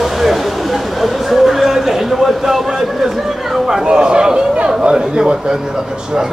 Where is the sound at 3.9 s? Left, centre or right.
Right.